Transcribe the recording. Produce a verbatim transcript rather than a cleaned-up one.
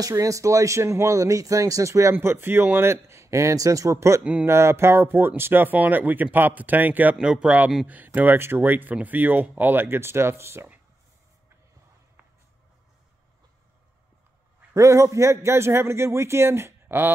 Installation, one of the neat things, since we haven't put fuel in it, and since we're putting uh, power port and stuff on it, we can pop the tank up, no problem, no extra weight from the fuel, all that good stuff. So, really hope you guys are having a good weekend. Uh,